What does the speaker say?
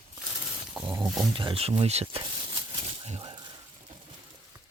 꽁꽁 잘 숨어 있었다. 아이고.